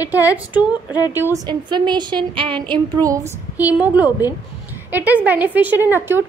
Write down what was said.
It helps to reduce inflammation and improves hemoglobin. It is beneficial in acute